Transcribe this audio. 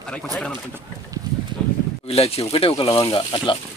ఇలాచి ఒకటే ఒక లవంగా అట్లా.